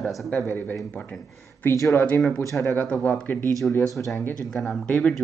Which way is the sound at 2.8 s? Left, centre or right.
Centre.